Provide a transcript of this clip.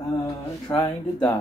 Trying to die.